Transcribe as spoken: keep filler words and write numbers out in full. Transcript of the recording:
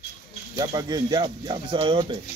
Jab again, jab, jab saa yote.